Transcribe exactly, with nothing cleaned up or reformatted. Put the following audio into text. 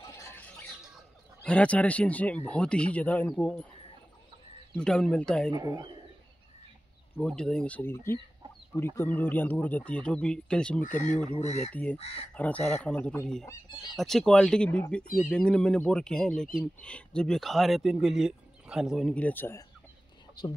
हरा चारे से इनसे बहुत ही ज़्यादा इनको विटामिन मिलता है, इनको बहुत ज़्यादा इनके शरीर की पूरी कमजोरियाँ दूर हो जाती है, जो भी कैल्शियम की कमी हो दूर हो जाती है। हरा चारा खाना ज़रूरी है। अच्छी क्वालिटी की ये बैंगन मैंने बो रखे हैं, लेकिन जब ये खा रहे हैं तो इनके लिए खाना तो इनके लिए अच्छा है। सब।